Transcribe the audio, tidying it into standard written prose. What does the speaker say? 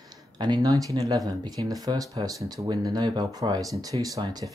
And in 1911 became the first person to win the Nobel Prize in two scientific